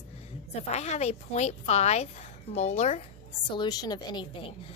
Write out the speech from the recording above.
So if I have a 0.5 molar solution of anything,